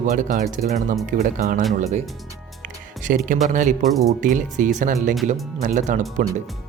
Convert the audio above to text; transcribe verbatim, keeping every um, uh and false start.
ഒരുപാട് കാഴ്ചകളാണ് നമുക്കിവിടെ കാണാനുള്ളത്. ശരിക്കും പറഞ്ഞാൽ ഇപ്പോൾ ഊട്ടിയിൽ സീസൺ അല്ലെങ്കിലും നല്ല തണുപ്പുണ്ട്.